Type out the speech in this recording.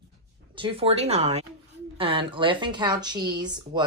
$2.49. And Laughing Cow cheese was